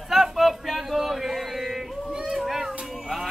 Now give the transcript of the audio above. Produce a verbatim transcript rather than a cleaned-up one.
Sapopia goreng.